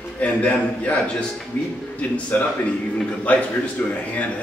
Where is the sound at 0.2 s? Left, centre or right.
Centre.